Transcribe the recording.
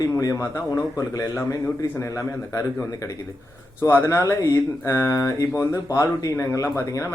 மூலியமாக தான் உணவுப் பொருட்கள் எல்லாமே, நியூட்ரிஷன் எல்லாமே அந்த கருக்கு வந்து கிடைக்குது. ஸோ அதனால இப்போ வந்து பாலூட்டி இனங்கள்லாம் பார்த்தீங்கன்னா.